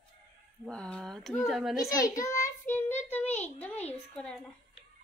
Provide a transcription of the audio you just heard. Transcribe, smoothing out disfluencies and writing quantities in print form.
বাহ, তুমি তাৰমানে চাইকেল। এইটো মাস্ক কিন্তু তুমি একদমেই ইউজ কৰা না।